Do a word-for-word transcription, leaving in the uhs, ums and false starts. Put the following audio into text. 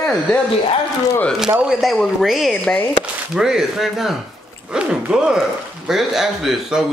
Yes, they'll be asteroids. No, if they was red, babe. Red, same time. This is good. But it's actually so good.